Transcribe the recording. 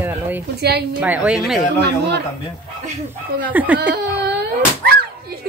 Vaya, hoy en medio. Con amor. También. Con amor.